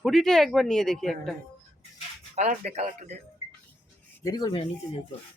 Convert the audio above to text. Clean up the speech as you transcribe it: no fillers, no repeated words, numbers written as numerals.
হুডিটা একবার নিয়ে দেখি একটা। কালার দে, কালারটা দে, দেরি করবি না, নিচে যাই চল।